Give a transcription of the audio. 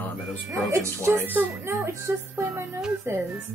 That it was broken twice. No, it's just the way my nose is.